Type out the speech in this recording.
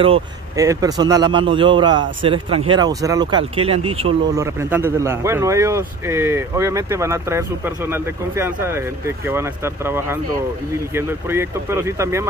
Pero el personal, la mano de obra, ¿será extranjera o será local? ¿Qué le han dicho los representantes de la? Bueno, ellos obviamente van a traer su personal de confianza, de gente que van a estar trabajando y dirigiendo el proyecto, pero sí también.